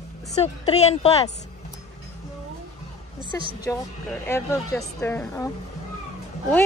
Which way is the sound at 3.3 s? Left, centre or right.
Centre.